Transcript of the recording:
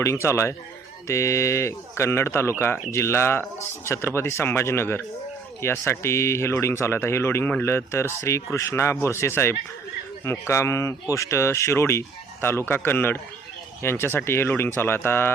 Loading चालू आहे ते कन्नड तालुका, जिल्हा छत्रपती संभाजीनगर यासाठी हे लोडिंग चालू आहे. आता हे लोडिंग म्हटलं तर श्री कृष्णा बोरसे साहेब, मुक्काम पोस्ट शिरोडी, तालुका कन्नड यांच्यासाठी हे लोडिंग चालू आहे. आता.